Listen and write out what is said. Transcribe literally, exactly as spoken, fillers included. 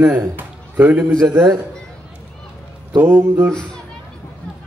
Köylümüze de doğumdur.